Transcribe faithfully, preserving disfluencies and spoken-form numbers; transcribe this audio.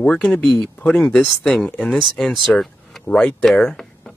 We're gonna be putting this thing in this insert right there.